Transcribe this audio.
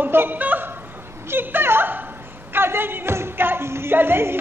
きっときっとよ、風に向かい風に。